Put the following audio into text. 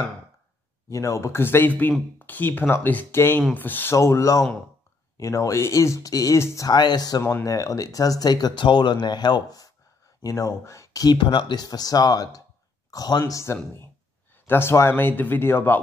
You know, because they've been keeping up this game for so long. You know, it is tiresome on their, it does take a toll on their health. You know, keeping up this facade constantly. That's why I made the video about